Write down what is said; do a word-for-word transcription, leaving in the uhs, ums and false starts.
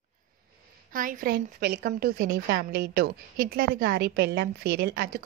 Hi friends, welcome to Cine Family two. Hitler గారి పెళ్ళం serial అతి.